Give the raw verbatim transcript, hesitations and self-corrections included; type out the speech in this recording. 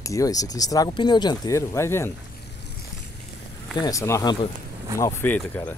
Aqui, ó, isso aqui estraga o pneu dianteiro, vai vendo. Pensa numa rampa mal feita, cara.